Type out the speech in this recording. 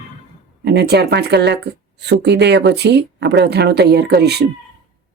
અને 4-5 કલાક સૂકી દઈએ પછી આપણે અથાણું તૈયાર કરીશું.